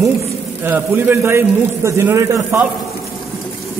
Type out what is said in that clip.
Pulley belt drive moves the generator shaft.